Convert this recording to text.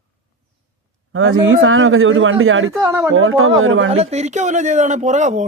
അതാ ഈ സാധനമൊക്കെ ഒരു വണ്ടി ചാടി, ഓട്ടോ പോയൊരു വണ്ടി. തിരിക്കോ വല്ലതും ചെയ്താണ് പുറകെ.